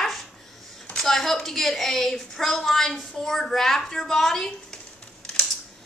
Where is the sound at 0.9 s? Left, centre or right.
Centre.